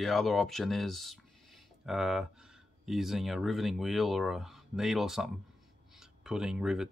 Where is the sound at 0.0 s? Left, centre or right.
Centre.